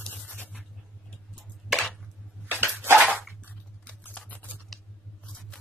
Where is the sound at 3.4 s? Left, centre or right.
Left.